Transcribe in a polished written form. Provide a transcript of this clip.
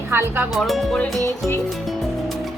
হালকা গরম করে নিয়েছি।